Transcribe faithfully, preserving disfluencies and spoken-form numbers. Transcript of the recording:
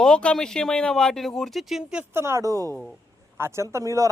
లోక విషయమైన వాటిని గురించి చింతిస్తున్నాడు. ఆ చింత మీలో.